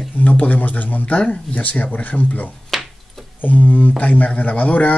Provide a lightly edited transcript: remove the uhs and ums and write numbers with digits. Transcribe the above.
No podemos desmontar, ya sea por ejemplo un timer de lavadora,